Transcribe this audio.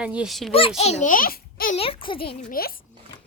Yeşil ve yeşil. Elif kuzenimiz.